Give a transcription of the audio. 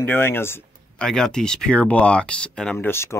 I'm doing is I got these PureBlox and I'm just